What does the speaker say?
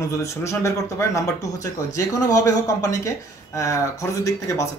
যদি সলিউশন বের করতে পারে। নাম্বার 2 হচ্ছে যে কোনোভাবে হোক কোম্পানিকে খরচের দিক থেকে বাঁচাতে।